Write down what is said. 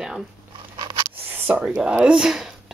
Down. Sorry guys.